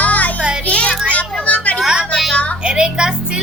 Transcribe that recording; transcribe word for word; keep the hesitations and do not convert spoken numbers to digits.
Worry, அப்புறமா படிக்கலாம். Erica still.